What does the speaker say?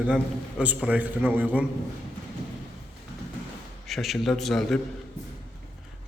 Öz proyektinə uyğun şəkildə düzəldib.